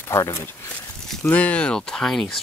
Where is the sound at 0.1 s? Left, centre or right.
Left.